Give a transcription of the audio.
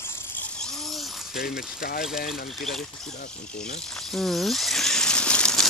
Schön mit Stahlwellen, damit geht er richtig gut ab und so, ne? Mhm.